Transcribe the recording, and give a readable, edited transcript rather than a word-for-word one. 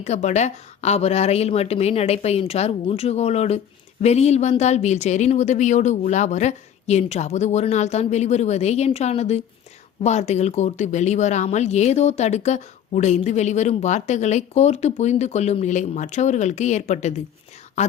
பட அவர் அறையில் மட்டுமே நடைபயின்றார் ஊன்றுகோலோடு. வெளியில் வந்தால் வீல்சேரின் உதவியோடு உலாவர என்றாவது ஒரு நாள் தான் வெளிவருவதே என்றானது. வார்த்தைகள் கோர்த்து வெளிவராமல் ஏதோ தடுக்க உடைந்து வெளிவரும் வார்த்தைகளை கோர்த்து புரிந்து கொள்ளும் நிலை மற்றவர்களுக்கு ஏற்பட்டது.